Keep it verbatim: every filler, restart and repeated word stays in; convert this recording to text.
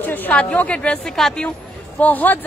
शादियों के ड्रेस दिखाती हूँ। बहुत।